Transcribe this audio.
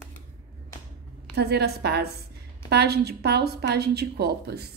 Fazer as pazes. Pajem de paus, pajem de copas.